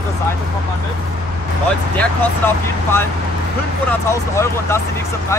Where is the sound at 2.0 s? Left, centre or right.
Centre.